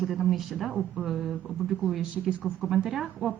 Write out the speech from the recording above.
Ти там нижче, да, опублікуєш якийсь в коментарях.